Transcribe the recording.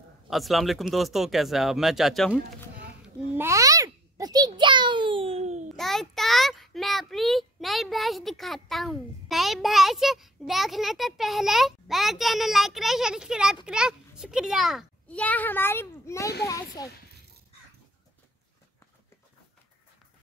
अस्सलाम वालेकुम दोस्तों, कैसे हैं आप? मैं चाचा हूँ। मैं भतीजा हूँ। दोस्तों, मैं अपनी नई भैंस दिखाता हूँ। नई भैंस देखने से पहले मेरा चैनल लाइक करें, सब्सक्राइब करें। शुक्रिया। यह हमारी नई भैंस है।